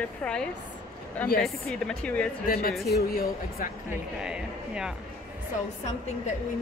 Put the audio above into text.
The price, Yes. Basically the materials. The material, exactly. Okay, yeah. So something that we